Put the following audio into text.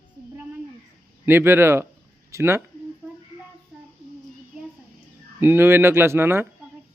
సుబ్రహ్మణ్యం. నీ పేరు చిన్న? నువ్వు ఎన్నో క్లాస్ నాన్న?